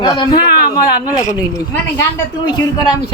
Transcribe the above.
হ্যাঁ, আমার আপনার কোনো নেই। মানে গানটা তুমি শুরু করো, আমি।